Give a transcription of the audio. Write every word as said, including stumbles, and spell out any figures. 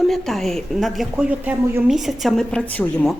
Пам'ятає, над якою темою місяця ми працюємо?